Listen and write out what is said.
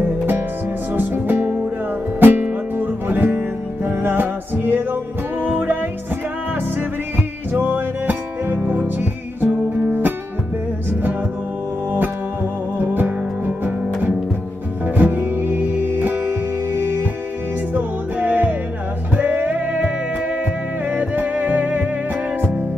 Veces oscura, va turbulenta en la ciega hondura y se hace brillo en este cuchillo de pescador. Cristo de las redes.